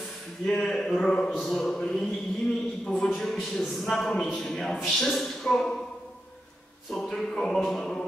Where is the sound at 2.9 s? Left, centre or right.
Centre.